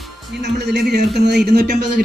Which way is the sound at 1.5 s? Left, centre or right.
Right.